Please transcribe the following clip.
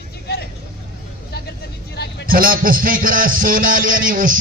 चला कुस्ती करा सोनाली आणि उषा.